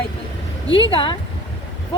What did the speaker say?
ಇದ್ವಿ. ಈಗ.